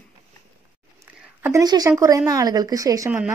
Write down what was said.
അതിനുശേഷം കുറേ നാളുകൾക്ക് ശേഷം വന്ന